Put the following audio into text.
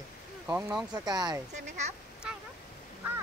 ของน้องสกาย ใช่ไหมครับ ใช่ครับ